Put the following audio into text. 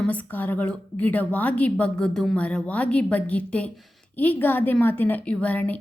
ನಮಸ್ಕಾರಗಳು. ಗಿಡವಾಗಿ ಬಗ್ಗದ್ದು ಮರವಾಗಿ ಬಗ್ಗೀತೆ. ಈ ಗಾದೆ ಮಾತಿನ ವಿವರಣೆ.